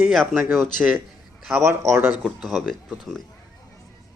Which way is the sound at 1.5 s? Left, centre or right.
Right.